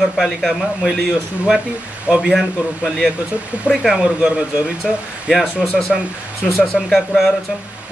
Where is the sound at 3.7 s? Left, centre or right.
Centre.